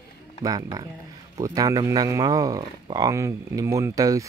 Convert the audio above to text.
បាទបាទពួកតាមដំណឹងមកព្រះអង្គនិមន្តទៅ។